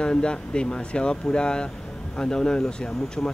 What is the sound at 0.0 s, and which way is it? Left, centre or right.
Speech, centre.